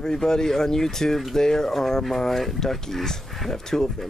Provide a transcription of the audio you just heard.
Everybody on YouTube, there are my duckies. I have two of them.